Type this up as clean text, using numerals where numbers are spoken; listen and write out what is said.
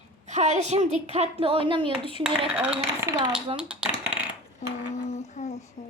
Kardeşim dikkatli oynamıyor. Düşünerek oynaması lazım. Kardeşim.